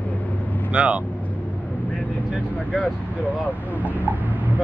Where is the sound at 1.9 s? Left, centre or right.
Left.